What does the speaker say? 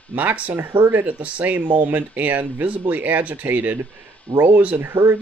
Moxon heard it at the same moment and, visibly agitated, rose and hurried.